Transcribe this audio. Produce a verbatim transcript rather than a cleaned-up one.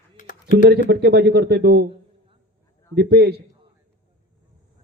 सुंदरशी फटकेबाजी करतोय तो दीपेश.